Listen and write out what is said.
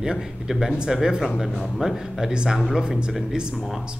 It bends away from the normal, that is, angle of incidence is